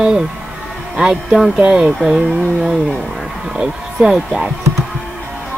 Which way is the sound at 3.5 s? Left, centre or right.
Centre.